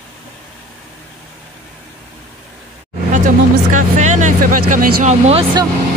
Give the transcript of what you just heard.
Já tomamos café, né? Foi praticamente um almoço.